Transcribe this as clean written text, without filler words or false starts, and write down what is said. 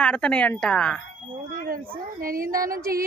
ఆడుతున్నాయంట. ఎవరు తెలుసు, నేను ఇందా నుంచి.